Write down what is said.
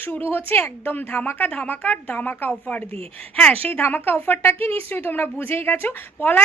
শুরু হচ্ছে একদম ধামাকা ধামাকা ধামাকা অফার দিয়ে। হ্যাঁ, সেই ধামাকা অফারটা কি নিশ্চয়ই তোমরা বুঝেই গেছো। পলা।